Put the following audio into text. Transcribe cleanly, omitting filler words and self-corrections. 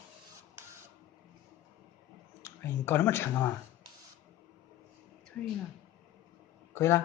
哎，你搞那么长干嘛？可以了。可以了。